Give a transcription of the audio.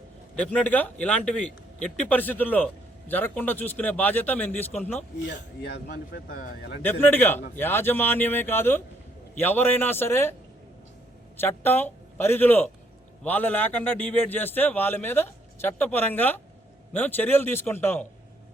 డెఫినెట్గా ఇలాంటివి ఎట్టి పరిస్థితుల్లో జరగకుండా చూసుకునే బాధ్యత మేము తీసుకుంటున్నాం. డెఫినెట్గా యాజమాన్యమే కాదు, ఎవరైనా సరే చట్టం పరిధిలో వాళ్ళు లేకుండా డిబేట్ చేస్తే వాళ్ళ మీద చట్టపరంగా మేము చర్యలు తీసుకుంటాం.